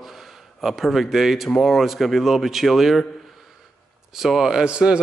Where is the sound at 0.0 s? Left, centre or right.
Centre.